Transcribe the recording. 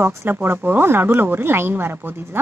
பாக்ஸில் போட போகிறோம். நடுவில் ஒரு லைன் வரப்போகுது. இதுதான்.